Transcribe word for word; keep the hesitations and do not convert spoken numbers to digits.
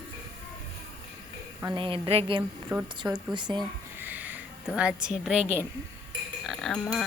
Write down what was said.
અને dragon fruit ચોપ્યું છે. તો આ છે ડ્રેગન. આમાં.